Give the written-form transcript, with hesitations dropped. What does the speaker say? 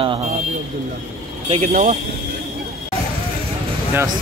हाँ। क्या कितना हुआ? क्या?